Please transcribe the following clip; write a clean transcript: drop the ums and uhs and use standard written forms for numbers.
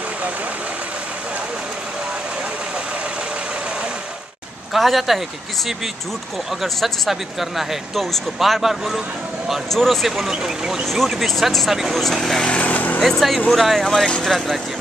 कहा जाता है कि किसी भी झूठ को अगर सच साबित करना है तो उसको बार बार बोलो और जोरों से बोलो तो वो झूठ भी सच साबित हो सकता है। ऐसा ही हो रहा है हमारे गुजरात राज्य में।